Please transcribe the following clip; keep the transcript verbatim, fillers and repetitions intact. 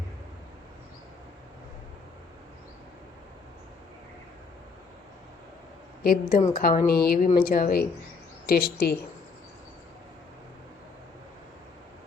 એકદમ ખાવાની એવી મજા આવે, ટેસ્ટી.